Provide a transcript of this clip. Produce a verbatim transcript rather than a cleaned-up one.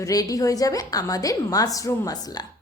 Ready হয়ে যাবে আমাদের মাশরুম মশলা।